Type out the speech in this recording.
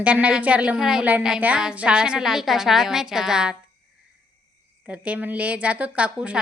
त्यांना विचारलं मुलांना त्या, शाळा सुटली का, शाळेत नाहीत का जात? तर ते म्हणले जातोत काकू.